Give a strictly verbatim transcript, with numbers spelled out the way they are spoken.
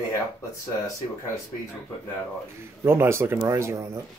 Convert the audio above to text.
Anyhow, let's uh, see what kind of speeds we're putting out on it. Real nice looking riser on it.